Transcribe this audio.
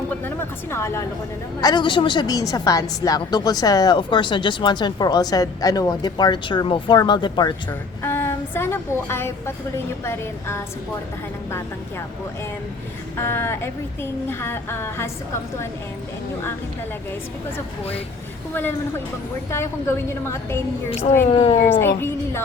Na naman kasi naalala ko na naman. Anong gusto mo sabihin sa fans lang tungkol sa, of course, no, just once and for all sa ano, departure mo, formal departure? Sana po ay patuloy niyo pa rin suportahan ng Batang Quiapo and everything has to come to an end, and yung akin talaga is because of work. Kung wala naman ako ibang work, kaya kong gawin yun ng mga 10 years, 20 years. I really love